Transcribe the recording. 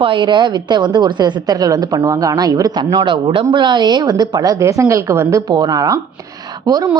பாயிர வித்தை வந்து ஒரு சில சித்தர்கள் வந்து பண்ணுவாங்க. ஆனால் இவர் தன்னோட உடம்புலாலேயே வந்து பல தேசங்களுக்கு வந்து போனாராம். ஒரு